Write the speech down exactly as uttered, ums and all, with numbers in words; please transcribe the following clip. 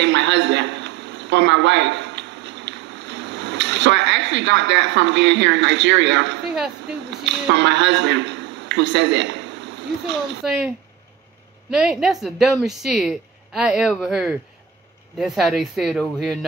My husband or my wife. So I actually got that from being here in Nigeria. See how stupid she is? From my husband, who says it. You see what I'm saying? Now, that's the dumbest shit I ever heard. That's how they said over here in